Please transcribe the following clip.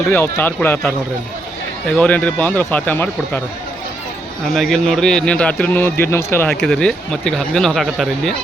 ರೀ ಅವ್ರು ತಾರ್ ಕೊಡಕತ್ತಾರ ನೋಡ್ರಿ ಅಲ್ಲಿ. ಈಗ ಅವ್ರು ಏನ್ರಿಪ್ಪ ಅಂದ್ರೆ ಫಾತ್ಯ ಮಾಡಿ ಕೊಡ್ತಾರೆ. ಆಮ್ಯಾಗ ಇಲ್ಲಿ ನೋಡ್ರಿ, ನಿನ್ನ ರಾತ್ರಿನೂ ದೀಡ್ ನಮಸ್ಕಾರ ಹಾಕಿದ್ರಿ, ಮತ್ತು ಈಗ ಹಗ್ಲಿನೂ ಹಾಕಾಕತ್ತಾರ ಇಲ್ಲಿ.